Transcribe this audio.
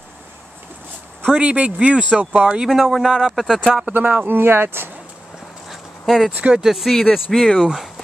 Pretty big view so far, even though we're not up at the top of the mountain yet. And it's good to see this view.